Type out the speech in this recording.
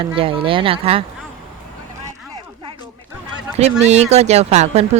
ใหญ่แล้วนะคะ คลิปนี้ก็จะฝากเพื่อนๆ